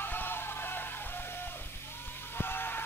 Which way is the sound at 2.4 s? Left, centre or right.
Left.